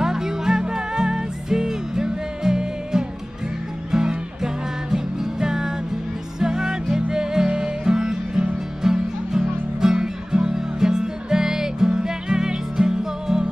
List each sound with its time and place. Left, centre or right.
0.0 s music: centre